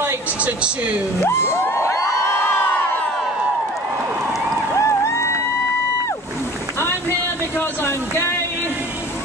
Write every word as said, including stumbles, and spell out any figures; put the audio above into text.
Right to choose. I'm here because I'm gay.